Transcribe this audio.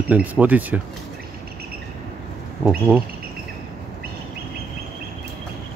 Смотрите. Ого.